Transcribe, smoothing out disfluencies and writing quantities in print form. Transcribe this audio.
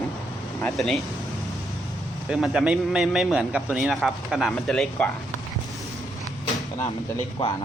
ไม้ตัวนี้ ซึ่งมันจะไม่เหมือนกับตัวนี้นะครับ ขนาดมันจะเล็กกว่า ขนาดมันจะเล็กกว่า